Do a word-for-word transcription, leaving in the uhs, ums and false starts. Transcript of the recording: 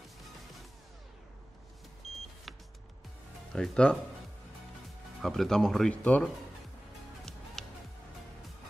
Ahí está. Apretamos Restore.